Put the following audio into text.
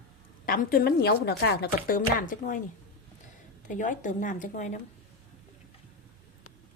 ตำจนมันเหนียวพุ่นน่ะค่ะแล้วก็เติมน้ำจักหน่อยนี่ ทยอยเติมน้ำจักหน่อยน้ำ